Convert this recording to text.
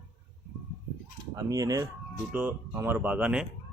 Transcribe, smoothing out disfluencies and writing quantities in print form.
আমি এনে দুটো আমার বাগানে।